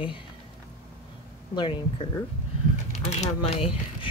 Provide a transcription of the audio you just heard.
Learning curve. I have my